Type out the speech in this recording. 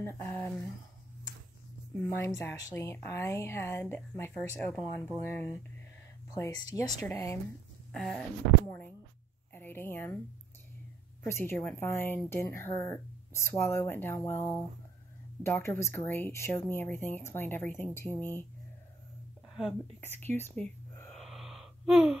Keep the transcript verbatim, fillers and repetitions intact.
Um, my name's Ashley. I had my first Obalon balloon placed yesterday um, morning at eight A M Procedure went fine, didn't hurt, swallow went down well. Doctor was great, showed me everything, explained everything to me. Um, excuse me.